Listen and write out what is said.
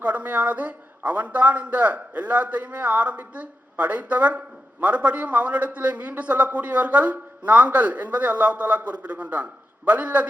கடுமையானது. அவன்தான் இந்த எல்லாத்தையுமே ஆரம்பித்து படைத்தவன். மறுபடியும் அவனிடத்திலே மீண்டு செல்லக்கூடியவர்கள் நாங்கள் என்பதை அல்லாஹ் தஆலா குறிப்பிடுகின்றான். பலில்லதி.